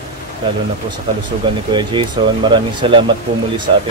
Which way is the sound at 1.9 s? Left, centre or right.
Centre.